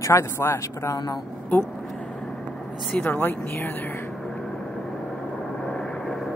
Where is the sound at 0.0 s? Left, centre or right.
Left.